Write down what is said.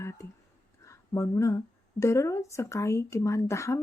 राहते. म्हणून दररोज सकाळी किमान 10.